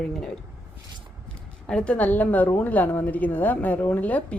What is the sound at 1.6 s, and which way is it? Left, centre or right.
A woman's voice, centre.